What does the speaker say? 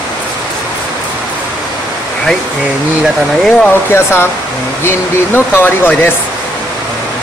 はい、新潟の栄養青木屋さん、銀鱗の変わり鯉です。